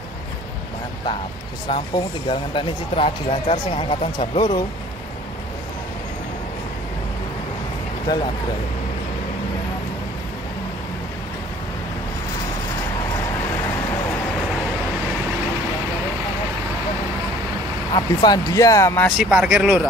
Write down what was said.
Mantap. Wis rampung, tinggal ngenteni Citra Adi Lancar sing angkatan jam 2. Udah lah, Agra. Abi Vandia masih parkir, lur.